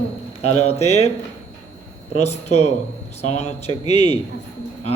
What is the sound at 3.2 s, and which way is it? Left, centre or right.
Speech, left.